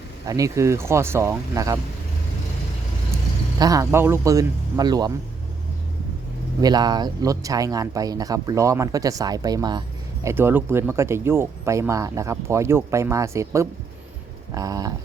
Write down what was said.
อันนี้คือข้อ 2 นะครับ ถ้าหากเบ้าลูกปืนมันหลวม เวลารถใช้งานไปนะครับล้อมันก็จะสายไปมาไอตัวลูกปืนมันก็จะโยกไปมานะครับ พอโยกไปมาเสร็จปุ๊บ